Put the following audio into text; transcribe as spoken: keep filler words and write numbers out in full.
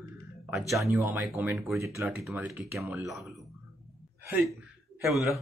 আর জানিও আমায় কমেন্ট করে যে ট্রেলারটি তোমাদেরকে কেমন লাগলো। হেই হ্যাঁ বন্ধুরা।